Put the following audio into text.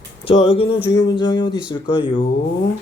자, 여기는 중요 문장이 어디 있을까요?